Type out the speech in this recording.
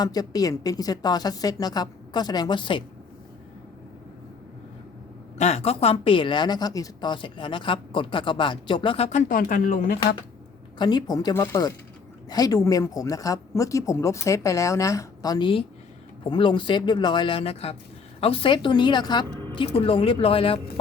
จะเปลี่ยนเป็น install success นะครับ ก็แสดงว่าเสร็จ ก็ความเปลี่ยนแล้วนะครับ install เสร็จแล้วนะครับ กดกากบาทจบแล้วครับ ขั้นตอนการลงนะครับ คราวนี้ผมจะมาเปิดให้ดูเมมผมนะครับ เมื่อกี้ผมลบเซฟไปแล้วนะ ตอนนี้ผมลงเซฟเรียบร้อยแล้วนะครับ เอาเซฟตัวนี้แหละครับ ที่คุณลงเรียบร้อยแล้ว